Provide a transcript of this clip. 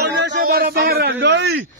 Onyeshe barabara ndio hii.